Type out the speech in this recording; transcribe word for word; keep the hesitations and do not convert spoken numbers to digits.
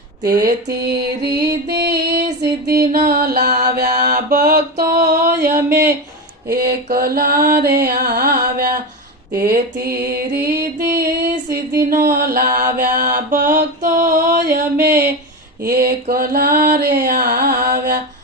તેથી રીધિ સિદ્ધિ ન લાવ્યા ભક્તો અમે એકલા રે આવ્યા. તેથી રીધિ સિદ્ધિ ન લાવ્યા ભક્તો અમે એકલા રે આવ્યા.